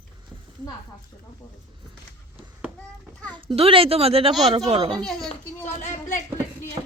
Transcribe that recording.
না থাকছে না, পরে। দুইটাই তোমাদের, এটা পরো পরো। প্লেট প্লেট নিয়ে।